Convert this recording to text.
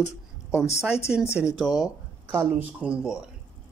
On sighting Senator Kalu's convoy.